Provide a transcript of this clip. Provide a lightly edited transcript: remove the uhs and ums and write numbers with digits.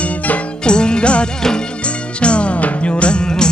പൂങ്കാറ്റും ചാഞ്ഞുറങ്ങും.